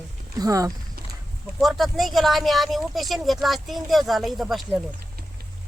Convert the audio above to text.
हां. मग कोर्टात नाही गेलो आम्ही. आम्ही उपेशन घेतलं. आज 3 दिवस झालं इथं बसलेलो.